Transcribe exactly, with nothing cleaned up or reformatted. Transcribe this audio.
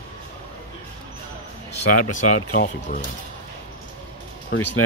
Side-by-side coffee brewing. Pretty snappy.